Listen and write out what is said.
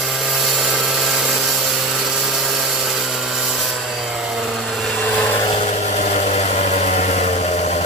(no speech)